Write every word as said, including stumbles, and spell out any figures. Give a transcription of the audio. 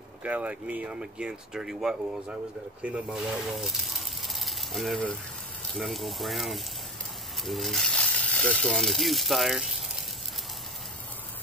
A guy like me, I'm against dirty white walls. I always gotta clean up my white walls. I never let them go brown, you know, especially on the huge tires.